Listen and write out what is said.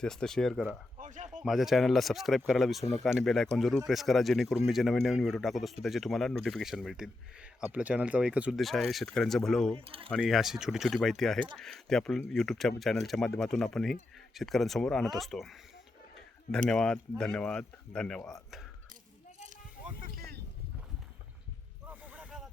जास्त शेअर करा. माझ्या चॅनलला सबस्क्राईब करायला विसरू नका आणि बेल आयकॉन जरूर प्रेस करा, जेणेकरून मी जे नवीन नवीन व्हिडिओ टाकत असतो त्याचे तुम्हाला नोटिफिकेशन मिळतील. आपल्या चॅनलचा एकच उद्देश आहे, शेतकऱ्यांचं भलं हो आणि ह्या अशी छोटी छोटी माहिती आहे ते आपण यूट्यूबच्या चॅनलच्या माध्यमातून आपण ही शेतकऱ्यांसमोर आणत असतो. धन्यवाद, धन्यवाद, धन्यवाद.